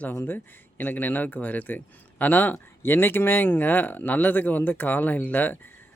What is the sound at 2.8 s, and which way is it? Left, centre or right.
Speech, left.